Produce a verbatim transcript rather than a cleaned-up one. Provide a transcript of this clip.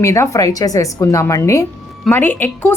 మీద ఫ్రై చేసేసుకుందామండి. మరి ఎక్కువ.